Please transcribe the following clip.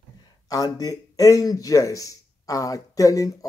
And the angels are telling